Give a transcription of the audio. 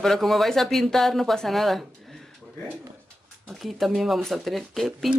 Pero como vais a pintar, no pasa nada. ¿Por qué? Aquí también vamos a tener que pintar.